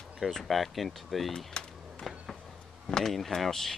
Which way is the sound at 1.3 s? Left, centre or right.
Centre.